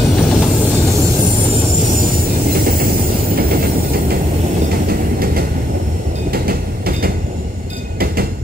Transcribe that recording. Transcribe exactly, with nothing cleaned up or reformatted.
(no speech)